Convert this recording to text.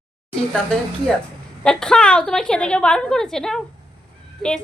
তাতে কি আছে? তা খাও, তোমার খেতে কেউ বারণ করেছে? নাও।